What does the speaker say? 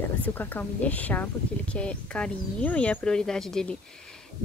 Se o Cacau me deixar, porque ele quer carinho e a prioridade dele.